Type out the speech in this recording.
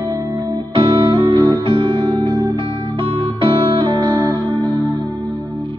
(no speech)